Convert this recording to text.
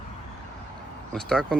Ось так воно.